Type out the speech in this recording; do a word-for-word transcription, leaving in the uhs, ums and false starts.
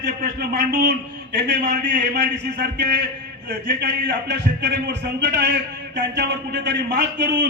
प्रश्न मांडून M M R D, M I D C सारखे जे काही आपल्या शेतकऱ्यांवर संकट आहेत, त्यांच्यावर कुठेतरी मात करून.